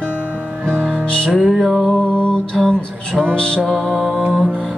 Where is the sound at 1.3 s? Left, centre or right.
Centre.